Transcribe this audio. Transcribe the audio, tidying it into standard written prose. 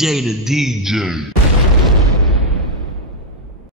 The DJ.